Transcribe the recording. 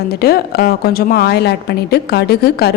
வந்துட்டு கொஞ்சமாக oil add பண்ணிவிட்டு கடுகு,